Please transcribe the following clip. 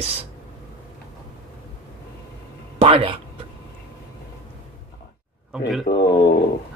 Bugger. I'm good. Cool.